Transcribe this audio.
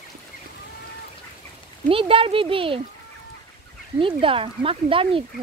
Niet daar, baby. Niet daar. Mag daar niet.